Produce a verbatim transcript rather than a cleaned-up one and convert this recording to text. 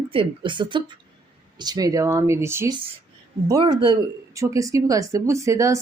Isıtıp içmeye devam edeceğiz. Bu arada çok eski bir gazete bu. Seda.